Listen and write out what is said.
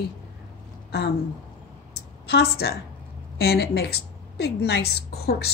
pasta, and it makes big, nice corkscrew.